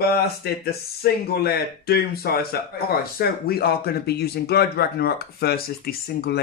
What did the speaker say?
Busted the single layer Doomscizor. Alright, so we are going to be using Glide Ragnarok versus the single layer.